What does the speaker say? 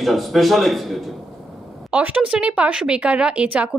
Special executive. অষ্টম শ্রেণী পাশ বেকাররা এ চাকুরি।